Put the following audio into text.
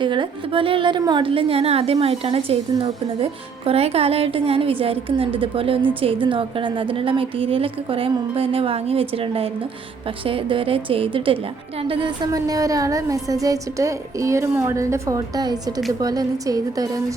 ഇതുപോലെയുള്ളൊരു model ഞാൻ ആദ്യമായിട്ടാണ് ചെയ്ത് നോക്കുന്നത്. കുറേ കാലമായിട്ട് ഞാൻ വിചാരിക്കുന്നുണ്ട് ഇതുപോലെ ഒന്ന് ചെയ്ത് നോക്കണമെന്ന്. അതിനുള്ള മെറ്റീരിയലൊക്കെ കുറേ മുമ്പ് തന്നെ വാങ്ങി വെച്ചിട്ടുണ്ടായിരുന്നു, പക്ഷേ ഇതുവരെ ചെയ്തിട്ടില്ല. 2 ദിവസം മുന്നേ ഒരാൾ മെസ്സേജ് അയച്ചിട്ട് ഈ ഒരു മോഡലിന്റെ ഫോട്ടോ അയച്ചിട്ട് ഇതുപോലെ ഒന്ന് ചെയ്ത് തരുമെന്ന്.